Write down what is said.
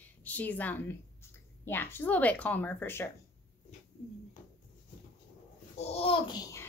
She's, yeah, she's a little bit calmer for sure. Okay.